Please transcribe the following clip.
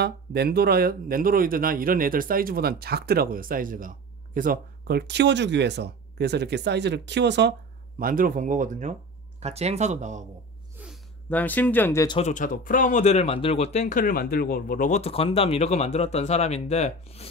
넨도로이드나 이런 애들 사이즈보단 작더라고요, 사이즈가. 그래서 그걸 키워주기 위해서, 그래서 이렇게 사이즈를 키워서 만들어 본 거거든요. 같이 행사도 나가고. 그 다음에 심지어 이제 저조차도 프라모델을 만들고 탱크를 만들고 뭐 로봇 건담 이런 거 만들었던 사람인데,